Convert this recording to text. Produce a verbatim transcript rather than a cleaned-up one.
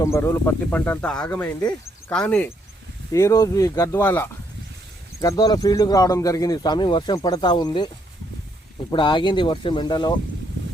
తొంభై రోజులు పత్తి పంట అంతా ఆగమైంది. కానీ ఈరోజు ఈ గద్వాల గద్వాల ఫీల్డ్కి రావడం జరిగింది స్వామి. వర్షం పడతా ఉంది, ఇప్పుడు ఆగింది వర్షం ఎండలో.